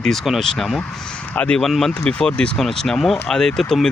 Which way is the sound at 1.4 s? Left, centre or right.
Left.